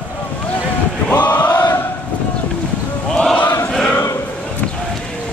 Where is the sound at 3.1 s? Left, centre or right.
Centre.